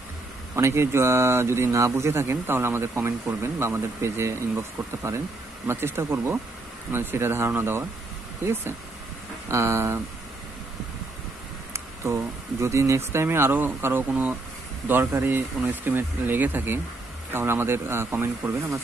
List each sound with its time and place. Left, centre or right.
0.6 s speech: right
9.5 s speech: right
11.7 s speech: right